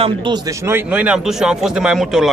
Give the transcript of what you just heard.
Ne-am dus, deci noi ne-am dus, eu am fost de mai multe ori la